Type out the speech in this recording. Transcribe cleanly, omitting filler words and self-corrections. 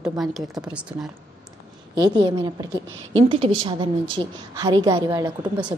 కుటుంబానికి వ్యక్తపరుస్తున్నారు. ఏది ఏమైనప్పటికీ ఇంతటి విషాదం నుంచి హరిగారి వాళ్ళ కుటుంబ సభ్యులు.